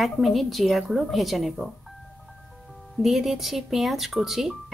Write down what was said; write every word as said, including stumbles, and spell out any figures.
এক মিনিট জিরাগুলো ভেজে নেব। দিয়ে দিচ্ছি পেঁয়াজ কুচি।